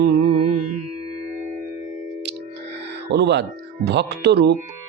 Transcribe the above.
অনুবাদ: ভক্তরূপ।